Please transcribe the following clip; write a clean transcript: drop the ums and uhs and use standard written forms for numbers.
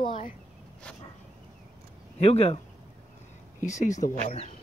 Water. He'll go. He sees the water.